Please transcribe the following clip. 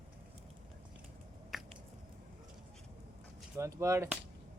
બંધ પડ.